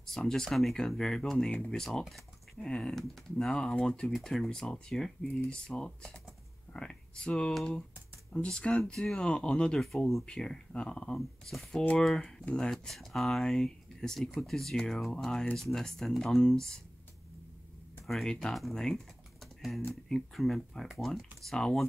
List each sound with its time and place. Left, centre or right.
0.0 s speech: centre
2.0 s a sound: centre
2.7 s speech: centre
11.1 s speech: centre
18.0 s speech: centre